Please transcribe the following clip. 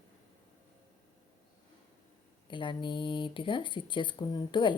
ఇలా నీట్గా స్టిచ్ చేసుకుంటూ వెళ్ళాలి.